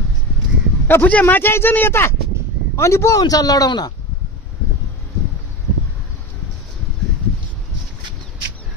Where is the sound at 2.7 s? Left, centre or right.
Left.